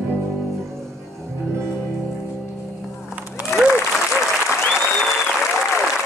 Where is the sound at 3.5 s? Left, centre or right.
Left.